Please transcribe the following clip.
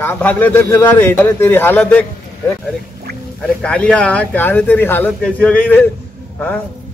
कहाँ भाग लेते फिर रहा रे? अरे तेरी हालत देख। अरे अरे कालिया, क्या रे तेरी हालत कैसी हो गई रे? हाँ।